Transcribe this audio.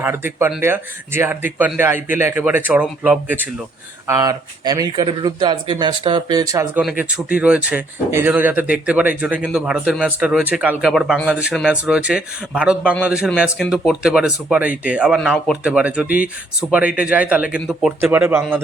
হার্দিক পান্ডিয়া, যে হার্দিক পান্ডিয়া আইপিএলে একেবারে চরম ফ্লপ গেছিলো। আর আমেরিকার বিরুদ্ধে আজকে ম্যাচটা পেয়েছে, আজকে অনেকে ছুটি রয়েছে, এই জন্য যাতে দেখতে পারে এই জন্য কিন্তু ভারতের ম্যাচটা রয়েছে। কালকে আবার বাংলাদেশের ম্যাচ রয়েছে। ভারত বাংলাদেশের ম্যাচ কিন্তু পড়তে পারে সুপার এইটে, আবার নাও পড়তে পারে। যদি সুপার এইটে যায় তাহলে কিন্তু পড়তে পারে বাংলাদেশ।